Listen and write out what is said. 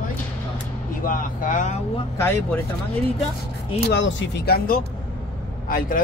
Y baja agua, cae por esta manguerita y va dosificando al través.